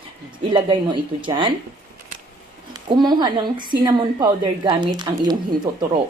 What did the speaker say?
Ilagay mo ito dyan. Kumuha ng cinnamon powder gamit ang iyong hintuturo.